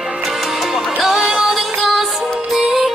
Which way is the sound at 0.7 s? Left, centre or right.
Centre.